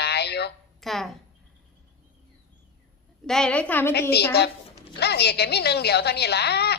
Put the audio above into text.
ายอยู่ ค่ะ ได้เลยค่ะแม่ แม่ตี ตีค่ะ กับนางเอกก็มีหนึ่งเดียวเท่านี้ล่ะ